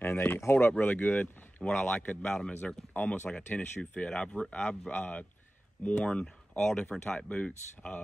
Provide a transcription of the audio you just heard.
And they hold up really good. And what I like about them is they're almost like a tennis shoe fit. I've worn all different type boots.